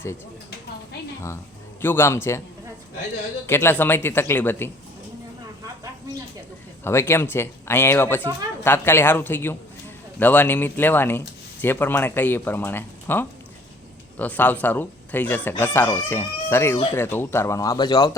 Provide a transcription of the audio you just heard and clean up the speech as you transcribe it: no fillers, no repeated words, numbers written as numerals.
છે જ. હા, કયું ગામ છે? કેટલા સમયથી તકલીફ હતી? હવે કેમ છે અહીંયા આવ્યા પછી? તાત્કાલિક સારું થઈ ગયું? દવા નિમિત્ત લેવાની, જે પ્રમાણે કહીએ એ પ્રમાણે. હા, તો સાવ સારું થઈ જશે. ઘસારો છે, શરીર ઉતરે તો ઉતારવાનું. આ બાજુ આવતા.